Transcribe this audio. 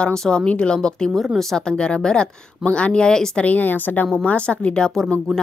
Seorang suami di Lombok Timur, Nusa Tenggara Barat, menganiaya istrinya yang sedang memasak di dapur menggunakan